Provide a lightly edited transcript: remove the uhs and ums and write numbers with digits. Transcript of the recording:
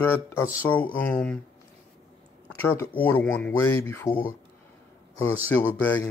I tried to order one way before Silver Baggins.